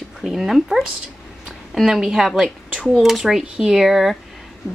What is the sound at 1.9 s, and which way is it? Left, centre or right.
A woman's voice, centre.